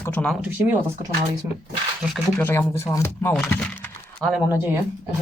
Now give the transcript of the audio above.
Zaskoczona. Oczywiście miło zaskoczona, ale jest mi troszkę głupio, że ja mu wysłałam mało rzeczy. Ale mam nadzieję, że